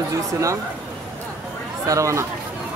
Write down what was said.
చూసిన శరవణ.